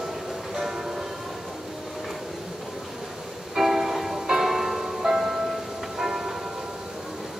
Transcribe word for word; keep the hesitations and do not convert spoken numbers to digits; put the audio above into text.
(no speech)